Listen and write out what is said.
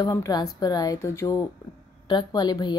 जब हम ट्रांसफ़र आए तो जो ट्रक वाले भैया।